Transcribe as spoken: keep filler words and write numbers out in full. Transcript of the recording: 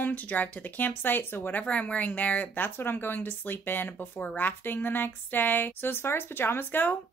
To drive to the campsite, so whatever I'm wearing there, that's what I'm going to sleep in before rafting the next day. So as far as pajamas go,